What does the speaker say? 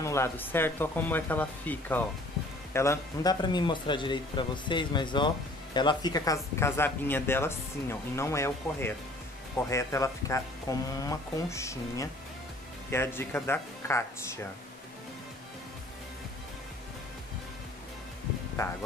No lado certo, ó como é que ela fica, ó. Ela não dá pra mim mostrar direito pra vocês, mas ó, ela fica com as abinhas dela assim, ó, e não é o correto. O correto é ela ficar como uma conchinha, que é a dica da Kátia. Tá, agora.